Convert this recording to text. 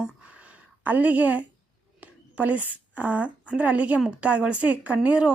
ಅಲ್ಲಿಗೆ ಅಂದರೆ ಅಲ್ಲಿಗೆ ಮುಕ್ತಾಯಗೊಳಿಸಿ ಕಣ್ಣೀರು.